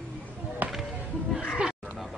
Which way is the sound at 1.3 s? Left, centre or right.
Centre.